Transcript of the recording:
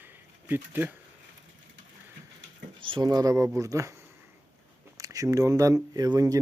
Bitti. Son araba burada. Şimdi ondan evin.